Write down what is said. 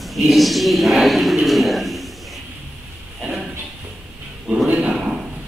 History writing के लिए जाती है ना? उन्होंने कहा।